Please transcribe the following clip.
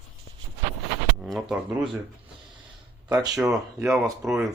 Отак, друзі. Так що я вас.